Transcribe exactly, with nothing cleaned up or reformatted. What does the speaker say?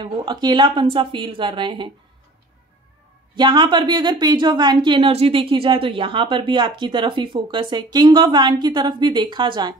वो अकेलापन सा फील कर रहे हैं। यहां पर भी अगर page of wand की एनर्जी देखी जाए तो यहां पर भी आपकी तरफ ही फोकस है। King of wand की तरफ भी देखा जाए।